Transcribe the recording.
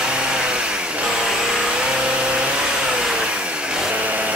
(no speech)